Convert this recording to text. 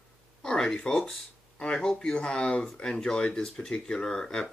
Alrighty folks, I hope you have enjoyed this particular